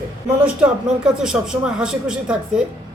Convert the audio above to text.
মানুষটা আপনার কাছে সবসময় হাসি খুশি থাকছে।